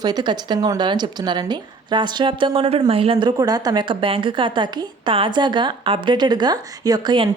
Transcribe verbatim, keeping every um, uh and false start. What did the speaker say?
అయితే ఖచ్చితంగా ఉండాలని చెప్తున్నారండి. రాష్ట్ర వ్యాప్తంగా ఉన్నటువంటి మహిళలందరూ కూడా తమ యొక్క బ్యాంకు ఖాతాకి తాజాగా అప్డేటెడ్గా ఈ యొక్క ఎన్.